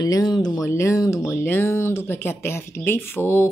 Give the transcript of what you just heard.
Molhando, molhando, molhando, para que a terra fique bem fofa.